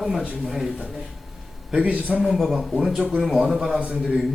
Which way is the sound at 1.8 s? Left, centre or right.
Right.